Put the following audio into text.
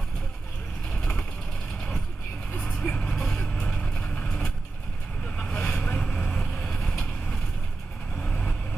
What did you just do? The back motorway.